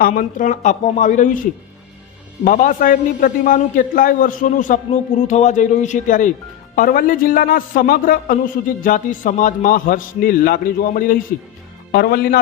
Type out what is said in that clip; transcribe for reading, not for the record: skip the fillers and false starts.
આમંત્રણ આપવામાં આવી રહ્યું છે. બાબા સાહેબની પ્રતિમાનું કેટલાય વર્ષોનું સપનું પૂરું થવા જઈ રહ્યું છે, ત્યારે અરવલ્લી જિલ્લાના સમગ્ર અનુસૂચિત જાતિ સમાજમાં હર્ષની લાગણી જોવા મળી રહી છે. અરવલ્લીના